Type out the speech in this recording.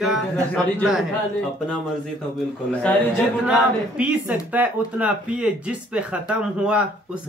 सारी जग उठा ले। अपना मर्जी तो बिल्कुल है। सारी जग उठा ले। जितना पी सकता है उतना पिए, जिस पे खत्म हुआ उस।